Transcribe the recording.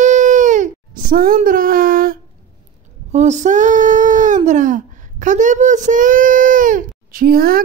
Sandra! Ô Sandra! Cadê você? Tiago?